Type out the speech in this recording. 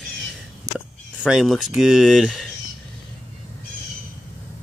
The frame looks good.